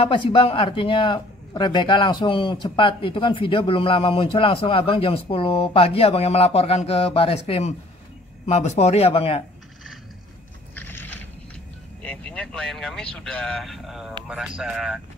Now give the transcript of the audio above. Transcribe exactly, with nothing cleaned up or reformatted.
Apa sih Bang artinya Rebecca langsung cepat? Itu kan video belum lama muncul langsung Abang jam sepuluh pagi Abang yang melaporkan ke Bareskrim Mabes Polri ya Bang ya? Ya, intinya klien kami sudah uh, merasa.